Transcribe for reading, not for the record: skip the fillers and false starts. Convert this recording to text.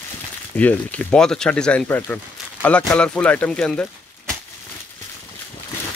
ये देखिए बहुत अच्छा डिज़ाइन पैटर्न, अलग कलरफुल आइटम के अंदर।